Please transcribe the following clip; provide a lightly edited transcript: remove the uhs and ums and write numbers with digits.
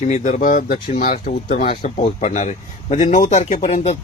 विदर्भ, दक्षिण महाराष्ट्र, उत्तर महाराष्ट्र पाऊस पडणार आहे. म्हणजे 9 तारखेपर्यंत.